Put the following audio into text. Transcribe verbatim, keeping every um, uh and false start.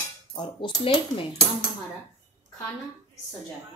और उस प्लेट में हम हमारा खाना सजाएं।